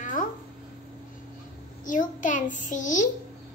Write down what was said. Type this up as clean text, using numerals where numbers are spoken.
Now you can see.